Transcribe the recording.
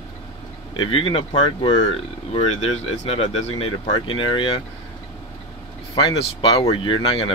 If you're gonna park where it's not a designated parking area, find a spot where you're not gonna